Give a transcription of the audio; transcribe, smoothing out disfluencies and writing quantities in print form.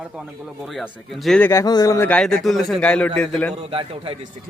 তো অনেকগুলো গরুই আছে, কিন্তু জি জি, এখন দেখলাম যে গাড়িতে তুলতেছেন, গাড়ি লোড দিয়ে দিলেন। গরু গাড়িতে উঠাই দিচ্ছি।